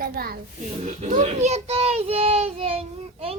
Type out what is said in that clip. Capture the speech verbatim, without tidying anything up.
তুমি তো এই যে এই যে।